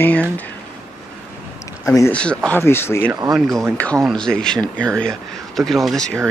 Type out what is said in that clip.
And I mean, this is obviously an ongoing colonization area. Look at all this area.